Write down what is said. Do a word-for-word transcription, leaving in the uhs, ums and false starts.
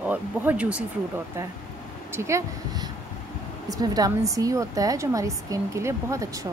और बहुत juicy fruit होता है, ठीक है। इसमें विटामिन सी होता है जो हमारी स्किन के लिए बहुत अच्छा।